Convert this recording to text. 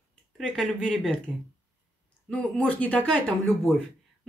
Трек о любви, ребятки. Ну, может, не такая там любовь.